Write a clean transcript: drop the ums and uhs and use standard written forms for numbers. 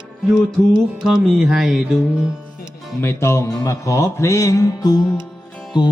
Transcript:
YouTube เขามีให้ดู ไม่ต้องมาขอเพลงกู กู